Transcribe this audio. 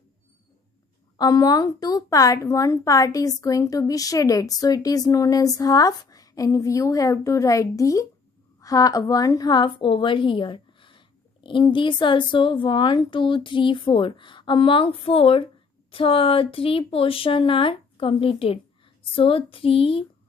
Among two part, one part is going to be shaded, so it is known as half, and you have to write the one half over here. In this also 1, 2, 3, 4. Among 4, 3 portion are completed. So 3